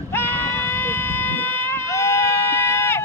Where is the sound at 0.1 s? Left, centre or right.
Left.